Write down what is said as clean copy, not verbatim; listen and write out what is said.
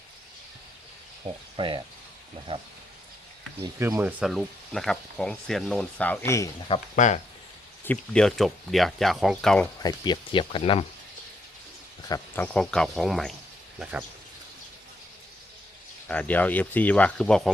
68นะครับ นี่คือมือสรุปนะครับของเซียนโนนสาวเอนะครับมา คลิปเดียวจบเดี๋ยวจะของเก่าให้เปรียบเทียบกันนํ นะครับทั้งของเก่าของใหม่นะครับ เดี๋ยว FC ว่าคือบอกของ